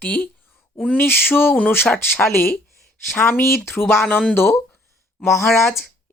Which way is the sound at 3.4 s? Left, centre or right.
Left.